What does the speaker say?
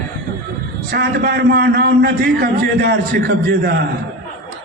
7 12માં નામ નથી, કબજેદાર છે, કબજેદાર.